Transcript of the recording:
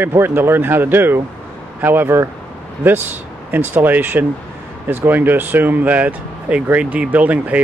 Important to learn how to do. However, this installation is going to assume that a grade D building paver.